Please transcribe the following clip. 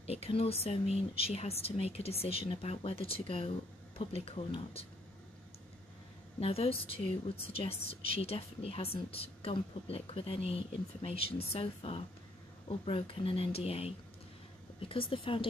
It can also mean she has to make a decision about whether to go public or not. Now, those two would suggest she definitely hasn't gone public with any information so far or broken an NDA. But because the foundation